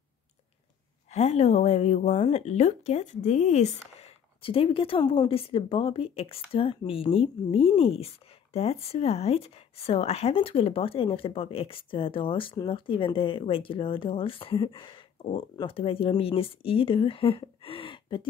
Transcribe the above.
Hello everyone, look at this! Today we get home from this little Barbie Extra Mini Minis. That's right. So I haven't really bought any of the Barbie Extra dolls, not even the regular dolls, or not the regular minis either. But